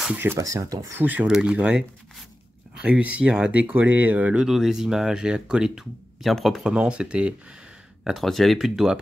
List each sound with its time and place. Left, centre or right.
0.4 s speech: right
0.9 s speech: right
1.2 s speech: centre
4.4 s speech: centre
6.2 s speech: centre
6.6 s speech: centre
8.0 s speech: centre